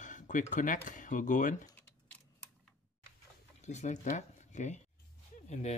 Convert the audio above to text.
Quick connect will go in just like that, okay? And then